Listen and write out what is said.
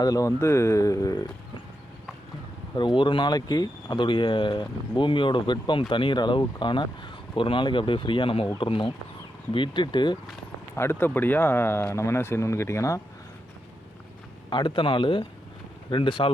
அதில் வந்து ஒரு நாளைக்கு அதோடைய பூமியோட வெப்பம் தணிகிற அளவுக்கான ஒரு நாளைக்கு அப்படியே ஃப்ரீயாக நம்ம விட்டுறணும். விட்டுட்டு அடுத்தபடியாக நம்ம என்ன செய்யணும்னு கேட்டிங்கன்னா, அடுத்த நாள் 2 சால்.